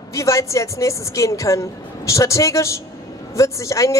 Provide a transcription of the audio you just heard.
Wie weit sie als nächstes gehen können. Strategisch wird sich einge